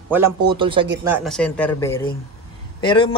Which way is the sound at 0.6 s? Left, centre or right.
Centre.